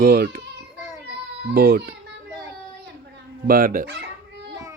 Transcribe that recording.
Goat, boat, bird.